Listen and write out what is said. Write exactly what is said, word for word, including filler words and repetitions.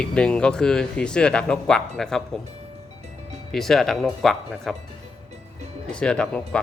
อีกหนึ่งก็คือผีเสื้อดักนกกวักนะครับผม ผีเสื้อดักนกกวักนะครับ ผีเสื้อดักนกกวัก